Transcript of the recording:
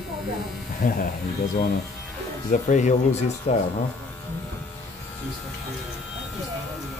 He doesn't wanna. He's afraid he'll lose his style, huh?